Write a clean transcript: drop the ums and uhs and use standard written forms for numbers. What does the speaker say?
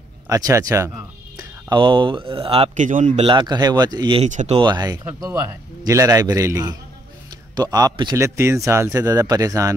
अच्छा। हाँ। और आपके जोन ब्लॉक है वह यही छतोआ है? छतोआ है, जिला रायबरेली। हाँ। तो आप पिछले 3 साल से ज़्यादा परेशान।